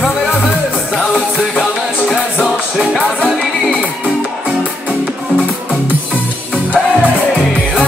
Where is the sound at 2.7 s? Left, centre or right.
Centre.